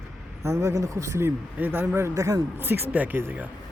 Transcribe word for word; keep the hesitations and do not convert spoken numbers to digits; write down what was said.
তানভীর ভাই কিন্তু খুব স্লিম। এই তানভীর ভাই দেখেন সিক্স প্যাক এই জায়গা।